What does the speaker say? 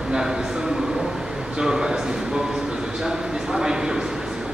Ne adresăm celor care sunt sub 18 ani, este mai greu să găsim.